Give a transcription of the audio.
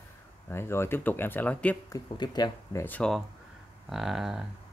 Đấy, rồi tiếp tục em sẽ nói tiếp cái câu tiếp theo để cho.